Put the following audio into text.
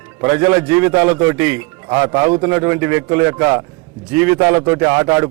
ప్రజల జీవితాలతోటి, ఆ తాగుతున్నటువంటి వ్యక్తుల యొక్క జీవితాలతోటి ఆట.